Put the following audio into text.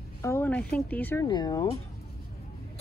Oh, and I think these are new.